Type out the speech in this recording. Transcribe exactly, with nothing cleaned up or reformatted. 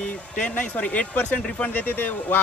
Ten नहीं, sorry, eight percent refund देते थे।